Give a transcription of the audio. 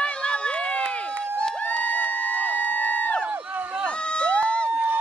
Lily!